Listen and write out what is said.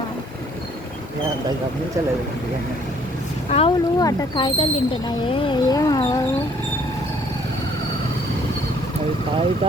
నేను అంత గమనించలేదు కానీ. ఆవులు అట్ట కాగితాలు తింటున్నాయే, ఏం ఆవు? అవి కాగితాలు.